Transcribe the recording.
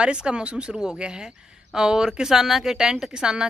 बारिश का मौसम शुरू हो गया है और किसाना के टेंट, किसाना।